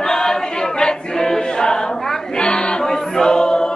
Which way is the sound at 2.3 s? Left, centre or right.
Left.